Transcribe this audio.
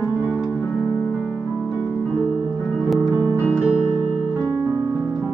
(no speech)